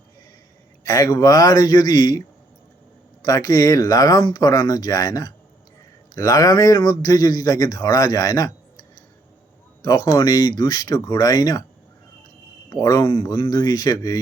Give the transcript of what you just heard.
একবার যদি তাকে লাগাম পরানো যায় না, লাগামের মধ্যে যদি তাকে ধরা যায় না, তখন এই দুষ্ট ঘোড়াই না পরম বন্ধু হিসেবে।